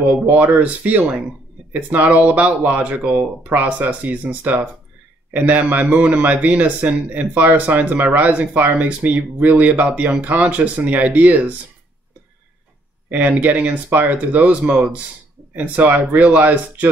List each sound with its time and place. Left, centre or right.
0.3 s a man's voice: right
13.1 s a man's voice: right